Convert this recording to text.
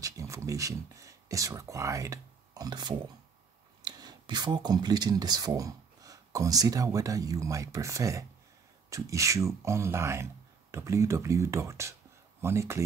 Information is required on the form. Before completing this form, consider whether you might prefer to issue online www.moneyclaim.